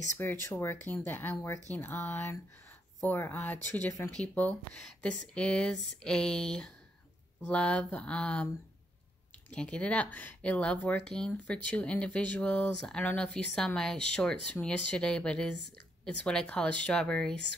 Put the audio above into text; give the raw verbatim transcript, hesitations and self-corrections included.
Spiritual working that I'm working on for uh, two different people. This is a love, um, can't get it out, a love working for two individuals. I don't know if you saw my shorts from yesterday, but it is, it's what I call a strawberry.